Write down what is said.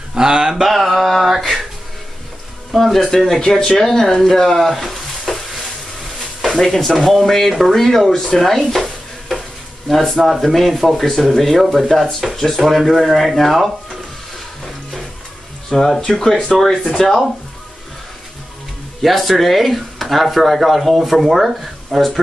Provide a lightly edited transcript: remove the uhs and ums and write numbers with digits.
I'm back. I'm just in the kitchen and making some homemade burritos tonight. That's not the main focus of the video, but that's just what I'm doing right now. So I have two quick stories to tell. Yesterday, after I got home from work, I was pretty